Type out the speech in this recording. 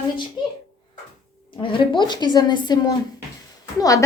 Грибочки занесемо. Ну, а